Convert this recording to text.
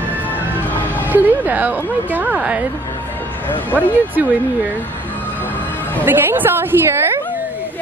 Pluto, oh my God. What are you doing here? The gang's all here.